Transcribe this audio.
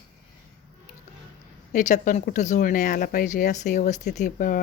याच्यात पण कुठं झोळ नाही आला पाहिजे, असं व्यवस्थित हे.